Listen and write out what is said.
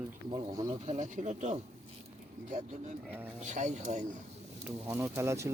বড় ঘন ফেলা ছিল তো, যার জন্য সাইজ হয় না। একটু ঘন ফেলা ছিল।